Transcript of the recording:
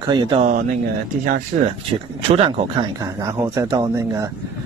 可以到那个地下室去出站口看一看，然后再到那个。